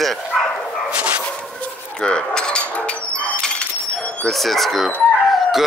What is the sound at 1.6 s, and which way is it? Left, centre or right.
Cutlery, centre.